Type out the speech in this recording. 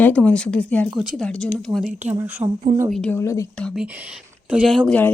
তোমাদের সাথে শেয়ার করছি, তার জন্য তোমাদেরকে আমার সম্পূর্ণ ভিডিওগুলো দেখতে হবে। তো যাই হোক, যারা।